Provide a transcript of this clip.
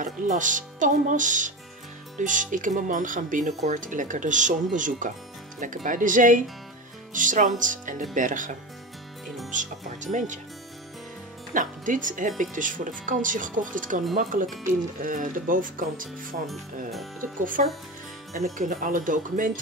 Las Palmas. Dus ik en mijn man gaan binnenkort lekker de zon bezoeken. Lekker bij de zee, strand en de bergen in ons appartementje. Nou, dit heb ik dus voor de vakantie gekocht. Dit kan makkelijk in de bovenkant van de koffer. En dan kunnen alle documenten.